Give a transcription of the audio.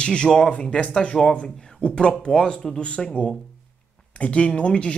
Jovem, desta jovem, o propósito do Senhor. E que em nome de